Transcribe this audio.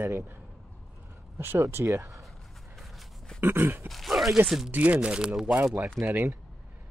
Netting. I'll show it to you. Or I guess a deer netting or wildlife netting.